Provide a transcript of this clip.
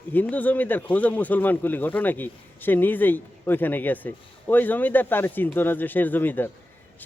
হিন্দু জমিদার খোঁজে মুসলমান কুলি, ঘটনা কি? সে নিজেই ওইখানে গেছে। ওই জমিদার তার চিনত না যে সে জমিদার।